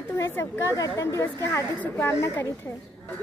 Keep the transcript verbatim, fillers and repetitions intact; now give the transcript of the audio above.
तुम्हें सबका गणतंत्र दिवस के हार्दिक शुभकामना करी थे।